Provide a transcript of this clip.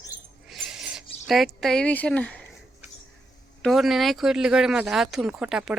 Tight તો એવી છે ને, ઢોરને નાખ્યું એટલે ઘડીમાં તો હાથું ખોટા પડે.